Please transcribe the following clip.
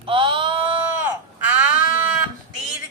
অ আ দীর্ঘ।